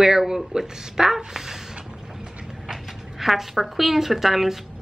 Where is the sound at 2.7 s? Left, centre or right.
Centre.